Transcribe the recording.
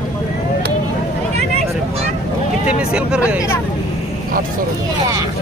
अरे वाह, कितने में सेल कर रहे हैं? 800 रुपये।